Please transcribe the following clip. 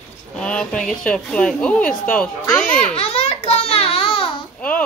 I'm gonna get you a plate. Oh, it's so thick. I'm gonna cut my own. Oh.